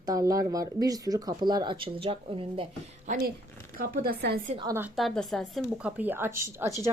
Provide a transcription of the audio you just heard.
Anahtarlar var. Bir sürü kapılar açılacak önünde. Hani kapı da sensin, anahtar da sensin. Bu kapıyı açacak.